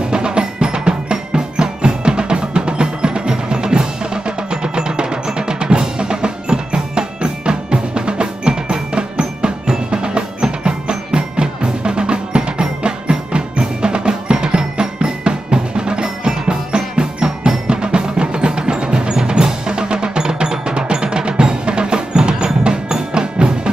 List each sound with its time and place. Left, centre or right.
0.1 s percussion: right
22.7 s music: right